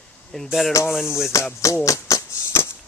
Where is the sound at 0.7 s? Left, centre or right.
Left.